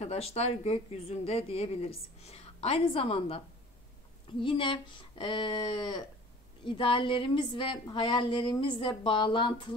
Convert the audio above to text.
Arkadaşlar gökyüzünde diyebiliriz. Aynı zamanda yine ideallerimiz ve hayallerimizle bağlantılı.